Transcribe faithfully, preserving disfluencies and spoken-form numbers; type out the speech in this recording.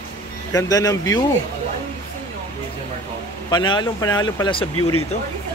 Ganda ng view. Panalong panalo pala sa view rito.